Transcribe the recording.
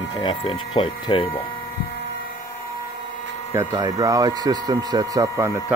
Half-inch plate table. Got the hydraulic system sets up on the top.